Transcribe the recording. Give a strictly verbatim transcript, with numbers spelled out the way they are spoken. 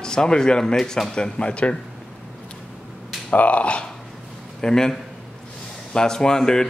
Somebody's gotta make something. My turn. Ah, Damien. Last one, dude.